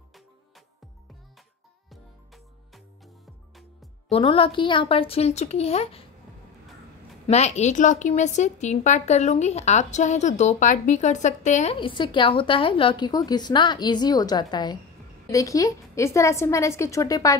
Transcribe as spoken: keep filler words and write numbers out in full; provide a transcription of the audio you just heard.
दोनों लौकी यहाँ पर छिल चुकी है। मैं एक लौकी में से तीन पार्ट कर लूँगी, आप चाहें तो दो पार्ट भी कर सकते हैं। इससे क्या होता है, लौकी को घिसना इजी हो जाता है। देखिए इस तरह से मैंने इसके छोटे पार्ट।